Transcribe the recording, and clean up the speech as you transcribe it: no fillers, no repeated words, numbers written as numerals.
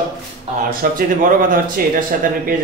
আর সবচেয়ে বড় কথা হচ্ছে এটার সাথে আপনি পেয়ে